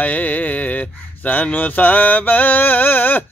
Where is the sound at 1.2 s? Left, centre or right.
Left.